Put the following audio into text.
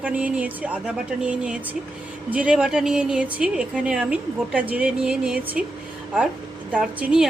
নিয়ে নিয়েছি, আদা বাটা নিয়ে নিয়েছি, জিরে বাটা নিয়ে নিয়েছি। এখানে আমি গোটা জিরে নিয়ে নিয়েছি আর দারচিনি।